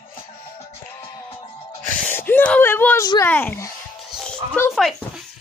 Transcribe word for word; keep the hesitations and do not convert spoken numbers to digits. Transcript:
No, it was red. Pillow fight.